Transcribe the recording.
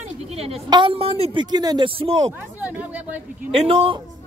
Ɔlman in pikin dɛn de smok. Yu no,